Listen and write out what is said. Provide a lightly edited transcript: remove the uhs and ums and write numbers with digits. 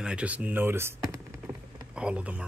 And I just noticed all of them are.